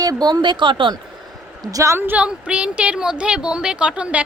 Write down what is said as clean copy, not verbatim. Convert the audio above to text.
Bombay cotton, জমজম প্রিন্টের মধ্যে Bombay cotton.